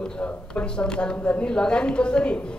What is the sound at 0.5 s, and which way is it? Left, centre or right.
A woman's voice, left.